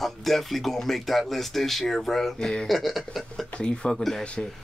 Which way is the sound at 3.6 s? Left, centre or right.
Left.